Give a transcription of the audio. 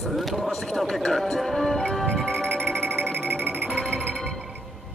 ずっと伸ばしてきた。 OK、 good。